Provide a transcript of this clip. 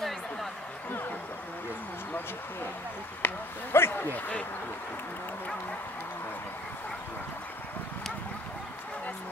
Yeah.